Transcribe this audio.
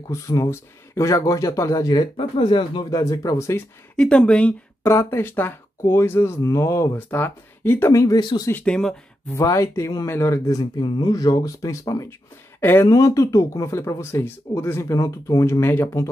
Recursos novos, eu já gosto de atualizar direto para trazer as novidades aqui para vocês e também para testar coisas novas, tá? E também ver se o sistema vai ter uma melhora de desempenho nos jogos, principalmente. No AnTuTu, como eu falei para vocês, o desempenho no AnTuTu, onde mede a pontuação